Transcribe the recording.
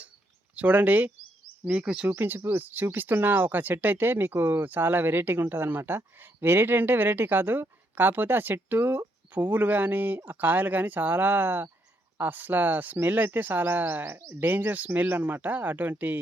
చూడండి, మీకు చూపిస్తున్న ఒక చెట్టు అయితే మీకు చాలా వెరైటీగా ఉంటుందన్నమాట. వెరైటీ అంటే వెరైటీ కాదు, కాకపోతే ఆ చెట్టు పువ్వులు కానీ ఆ కాయలు కానీ చాలా అసలు స్మెల్ అయితే చాలా డేంజర్ స్మెల్ అనమాట. అటువంటి.